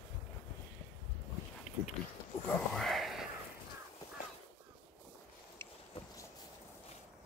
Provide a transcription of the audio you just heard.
Good, good. Go.